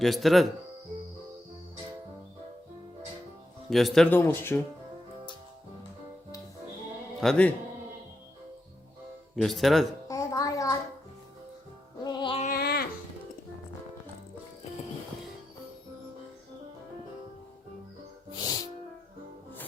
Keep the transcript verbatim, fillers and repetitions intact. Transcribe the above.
Göster hadi. Göster domuzcuğu. Hadi. Göster hadi.